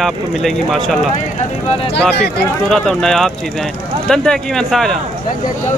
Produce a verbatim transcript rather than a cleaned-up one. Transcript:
आपको मिलेंगी माशाल्लाह, काफ़ी खूबसूरत और नायाब चीज़ें हैं। दंदे की मैं सारा।